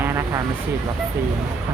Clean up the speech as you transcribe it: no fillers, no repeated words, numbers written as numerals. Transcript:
นะคะมาฉีดวัคซีน